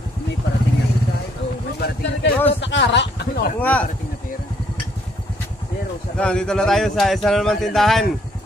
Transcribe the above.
May parating na. Oh, may parating na pera. Takara. Ano? Nga. May parating na pera. Pero sa Ito, dito na tayo sa isa na naman tindahan.